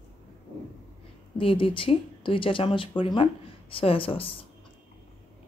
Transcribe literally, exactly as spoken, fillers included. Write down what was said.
দিয়ে দিচ্ছি দুই চা চামচ পরিমাণ সয়া সস।